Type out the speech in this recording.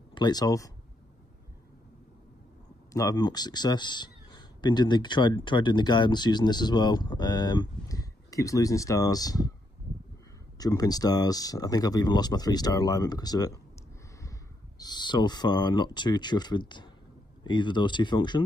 Plate solve. Not having much success. Been doing the tried doing the guidance using this as well. Keeps losing stars, jumping stars. I think I've even lost my 3-star alignment because of it. So far, not too chuffed with either of those two functions.